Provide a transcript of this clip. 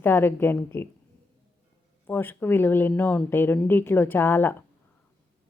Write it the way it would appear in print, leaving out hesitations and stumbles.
ఆరోగ్యానికి పోషక విలువలు ఎన్నో ఉంటాయి రెండిట్లో చాలా.